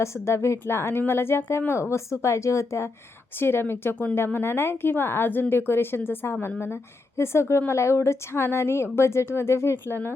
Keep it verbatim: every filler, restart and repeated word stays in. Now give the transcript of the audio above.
सुद्धा भेटला आणि मला ज्या काय म वस्तू पाहिजे होत्या, सिरामिकच्या कुंड्या म्हणा नाही किंवा अजून डेकोरेशनचं सामान म्हणा, हे सगळं मला एवढं छान आणि बजेटमध्ये भेटलं ना.